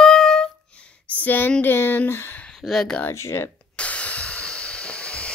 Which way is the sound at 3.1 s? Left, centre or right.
Left.